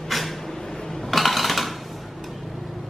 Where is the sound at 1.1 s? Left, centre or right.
Centre.